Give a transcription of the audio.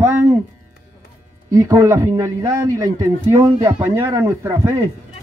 Afán y con la finalidad y la intención de apañar a nuestra fe.